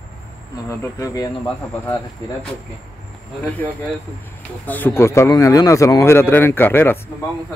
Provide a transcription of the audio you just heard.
Nosotros creo que ya nos vamos a pasar a retirar porque no sé si va a querer su costal. Su costal, doña Leona, se lo vamos a ir a traer en carreras. Nos vamos a